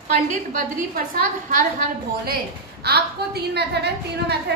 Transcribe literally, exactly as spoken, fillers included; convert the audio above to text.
पंडित बद्री प्रसाद हर हर भोले। आपको तीन मेथड है, तीनों मेथड।